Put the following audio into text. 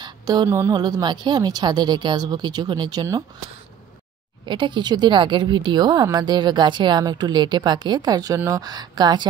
তো নুন হলুদ মাখিয়ে আমি ছাদে রেখে আসবো কিছুক্ষণের জন্য। এটা কিছুদিন আগের ভিডিও। আমাদের গাছের আম একটু লেটে পাকে, তার জন্য কাঁচা।